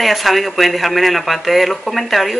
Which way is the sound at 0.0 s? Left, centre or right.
Centre.